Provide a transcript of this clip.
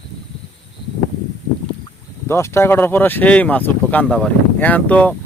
10টা 11টার পরে সেই মাছ উঠবো কান্দাবাড়ি। এখন তো।